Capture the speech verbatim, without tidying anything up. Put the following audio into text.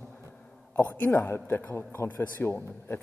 Auch innerhalb der Konfessionen.